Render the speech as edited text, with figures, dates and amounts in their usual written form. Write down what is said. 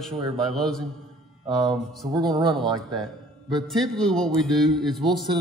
Everybody loves him. So we're going to run it like that. But typically what we do is we'll set